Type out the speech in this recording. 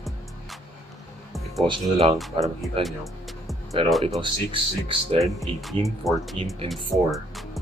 I-pause nyo na lang para makita nyo. Pero ito 6, 6, 10, 18, 14, and 4.